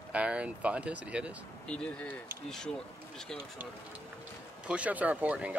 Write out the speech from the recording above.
Aaron find his? Did he hit his? He did hit his. He's short. Just came up short. Push-ups are important,